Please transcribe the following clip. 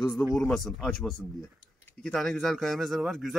Hızlı vurmasın, açmasın diye. İki tane güzel kaya mezarı var. Güzel.